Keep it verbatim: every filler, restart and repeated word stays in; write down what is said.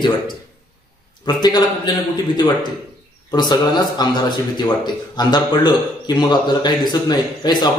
वाटते. प्रत्येकाला कुठल्या ना कुठली भीती वाटते, पण सगळ्यांनाच अंधाराची भीती वाटते. अंधार पडलं की मग आपल्याला काही दिसत नाही, काही सापडत.